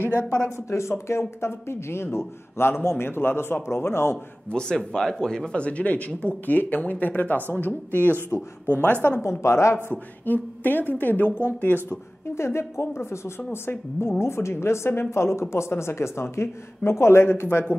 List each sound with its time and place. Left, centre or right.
0.0 s a sound: left
0.7 s a woman's voice: left
4.5 s a woman's voice: centre; by 8.1 s left
8.3 s speech: left
8.6 s a woman's voice: left
9.2 s a woman's voice: left
9.8 s a woman's voice: left
11.9 s a man's voice: left